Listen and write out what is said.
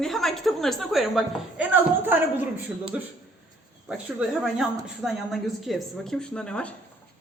Hemen kitabın arasına koyarım. Bak en az 10 tane bulurum şurada, dur. Bak şurada hemen şuradan yandan gözüküyor hepsi. Bakayım şunda ne var?